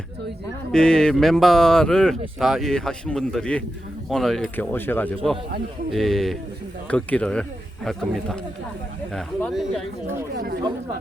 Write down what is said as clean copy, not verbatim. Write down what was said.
이 맨발을 다 이 하신 분들이 오늘 이렇게 오셔가지고 이 걷기를 할 겁니다. 예.